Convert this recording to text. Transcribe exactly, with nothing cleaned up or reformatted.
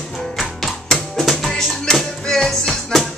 But the nation's many faces, not.